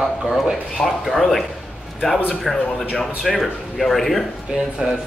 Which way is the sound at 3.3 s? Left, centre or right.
Centre.